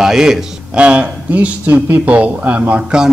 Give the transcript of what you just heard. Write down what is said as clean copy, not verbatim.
Is. These two people, Marconi.